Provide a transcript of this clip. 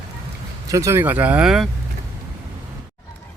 천천히 가자.